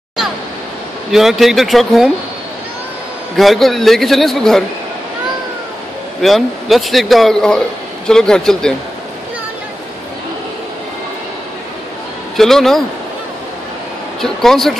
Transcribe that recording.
You wanna take the truck home? घर को लेके चलें इसको घर? Riyan, let's take the, चलो घर चलते हैं। चलो ना। कौन सा?